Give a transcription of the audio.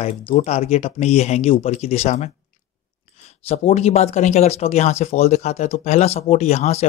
दो टारगेट अपने ये हैंगे ऊपर की दिशा में। सपोर्ट की बात करें कि अगर स्टॉक यहाँ से फॉल दिखाता है तो पहला सपोर्ट यहाँ से।